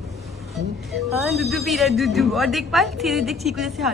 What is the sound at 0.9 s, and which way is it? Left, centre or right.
Speech, centre.